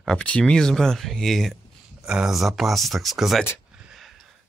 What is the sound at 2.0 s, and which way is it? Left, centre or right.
Speech, right.